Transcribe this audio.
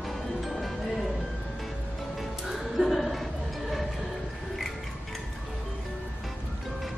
네.